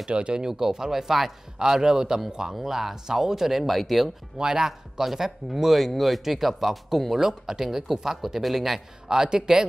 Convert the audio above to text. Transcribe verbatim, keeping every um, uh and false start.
Trời cho nhu cầu phát wifi à, rơi vào tầm khoảng là sáu cho đến bảy tiếng. Ngoài ra còn cho phép mười người truy cập vào cùng một lúc ở trên cái cục phát của tê pê Link này. À, thiết kế.